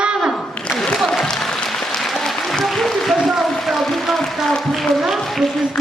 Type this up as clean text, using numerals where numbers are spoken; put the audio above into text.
Не забудьте, пожалуйста, будь ласка, про нас, про.